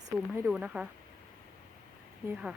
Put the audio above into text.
ซูมให้ดูนะคะ นี่ค่ะ